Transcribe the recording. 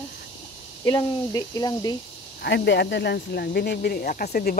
Ilang days? Ay, hindi, ano lang sila. Binibili, kasi di ba?